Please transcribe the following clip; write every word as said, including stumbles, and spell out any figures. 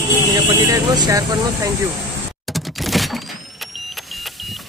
நீங்கள் பண்ணிகிட்டே இருக்கணும், ஷேர் பண்ணணும். Thank you.